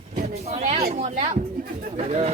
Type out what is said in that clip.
พอแล้วหมดแล้ว เดี๋ยว